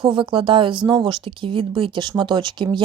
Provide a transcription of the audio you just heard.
Викладаю знову ж таки відбиті шматочки м'яса.